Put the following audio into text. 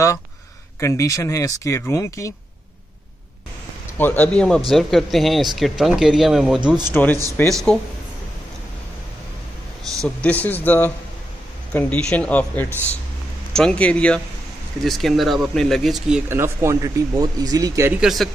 Condition है इसके room की। और अभी हम ऑब्जर्व करते हैं इसके ट्रंक एरिया में मौजूद स्टोरेज स्पेस को। So this is the condition of its trunk area, जिसके अंदर आप अपने लगेज की एक अनफ क्वांटिटी बहुत इजीली कैरी कर सकते।